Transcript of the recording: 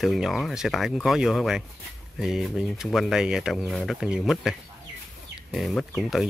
Thường nhỏ, xe tải cũng khó vô các bạn. Thì xung quanh đây trồng rất là nhiều mít này. Thì mít cũng tận.